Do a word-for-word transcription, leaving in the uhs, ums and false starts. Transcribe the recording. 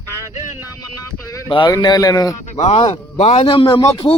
బాగున్నావులేను. బా బాగానే మేము.